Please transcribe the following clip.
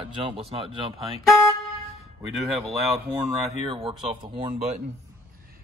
Jump, let's not jump, Hank. We do have a loud horn right here, works off the horn button.